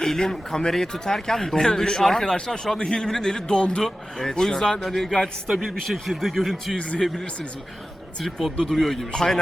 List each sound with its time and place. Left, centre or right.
0.0 s a man's voice: centre
3.8 s a man's voice: centre
5.5 s speech: centre
6.7 s speech: left
8.2 s a man's voice: centre